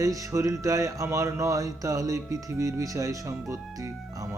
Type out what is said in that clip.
এই শরীরটাই আমার নয়, তাহলে পৃথিবীর বিষয় সম্পত্তি আমার।